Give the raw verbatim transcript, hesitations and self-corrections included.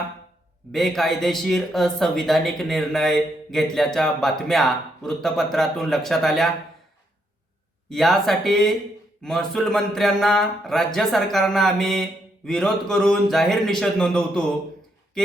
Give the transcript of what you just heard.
बेकायदेशीर असंविधानिक निर्णय घेतल्याच्या बातम्या वृत्तपत्रातून लक्षात आल्या. यासाठी महसूल मंत्र्यांना, राज्य सरकारना आम्ही विरोध करून जाहीर निषेध नोंदवतो. की.